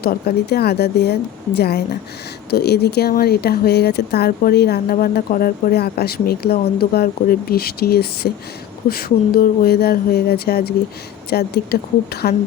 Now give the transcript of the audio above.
তরকারিতে আদা দেওয়া যায় না। তো এদিকে আমার এটা হয়ে গেছে। তারপরেই রান্নাবান্না করার পরে আকাশ মেঘলা অন্ধকার করে বৃষ্টি এসছে, খুব সুন্দর ওয়েদার হয়ে গেছে আজকে, চারদিকটা খুব ঠান্ডা।